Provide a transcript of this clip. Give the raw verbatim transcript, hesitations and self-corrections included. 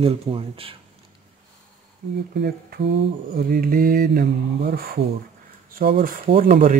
Point. We will connect to relay number four. So our four number.